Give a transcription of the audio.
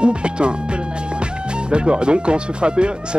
Ouh putain. D'accord, donc quand on se fait frapper, ça